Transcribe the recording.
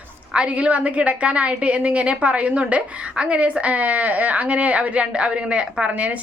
അരികിൽ വന്ന് കിടക്കാനായിട്ട് എന്നിങ്ങനെ പറയുന്നുണ്ട്. അങ്ങനെ അവരിങ്ങനെ പറഞ്ഞതിന്.